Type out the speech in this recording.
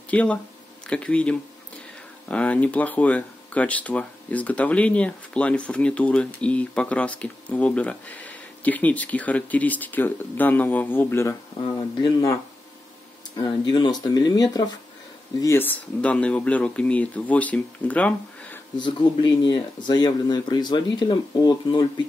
Тело, как видим, неплохое качество изготовления в плане фурнитуры и покраски воблера. Технические характеристики данного воблера: длина 90 мм, вес данный воблерок имеет 8 грамм, заглубление, заявленное производителем, от 0,5.